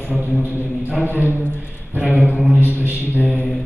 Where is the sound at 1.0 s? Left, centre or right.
Right.